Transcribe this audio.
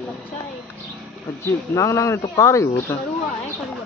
अजी नांग नांग तो कार ही होता। करुआ है, करुआ।